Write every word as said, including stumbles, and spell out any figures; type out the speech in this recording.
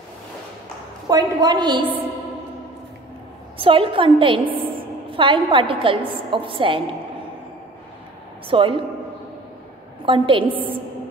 Point one is soil contains fine particles of sand. Soil contains.